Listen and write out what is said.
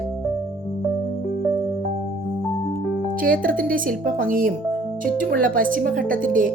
ക്ഷേത്രത്തിന്റെ ശില്പഭംഗിയും ചുറ്റുമുള്ള പശ്ചിമഘട്ടത്തിന്റെ